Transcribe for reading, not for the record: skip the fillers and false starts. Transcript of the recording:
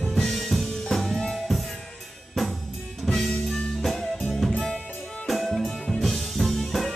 (no speech)